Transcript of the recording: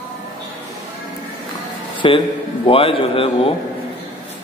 फिर बॉय जो है वो।